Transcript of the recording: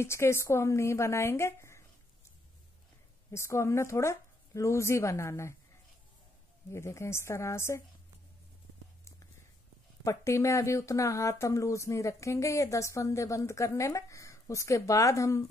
खींच के इसको हम नहीं बनाएंगे, इसको हमने थोड़ा लूज ही बनाना है। ये देखें इस तरह से पट्टी में अभी उतना हाथ हम लूज नहीं रखेंगे, ये 10 फंदे बंद करने में। उसके बाद हम।